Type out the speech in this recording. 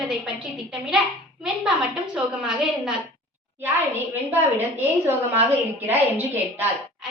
பற்றி திட்டமிட வெண்பா மட்டும் சோகமாக இருந்தாள். யாழினி வெண்பாவிடம் ஏன் சோகமாக இருக்கிறாய் என்று கேட்டாள்.